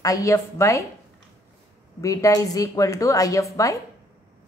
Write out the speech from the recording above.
IF by beta is equal to IF by.